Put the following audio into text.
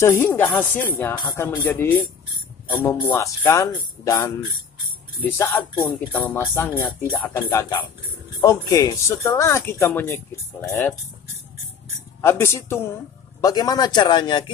Sehingga hasilnya akan menjadi memuaskan dan di saat pun kita memasangnya tidak akan gagal. Oke, setelah kita menyekir klep, habis itu bagaimana caranya?